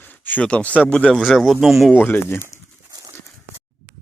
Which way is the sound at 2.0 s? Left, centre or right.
Left.